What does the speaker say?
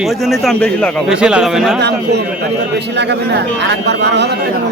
ওই জন্যই তো আমি বেশি লাগাবো। বেশি লাগাবেন না? বেশি লাগাবে না, আর একবার 12,000 টাকা।